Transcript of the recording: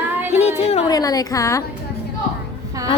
ที่นี่ชื่อโรงเรียนอะไรคะ